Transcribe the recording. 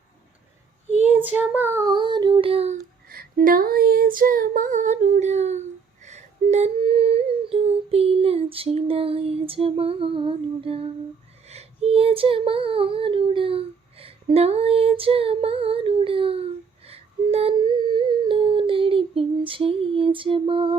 యజమానుడా, నా యజమానుడా, నన్ను పిలచిన యజమానుడా, యజమానుడా, నా యజమానుడా, నన్ను నడిపించే యజమానుడా.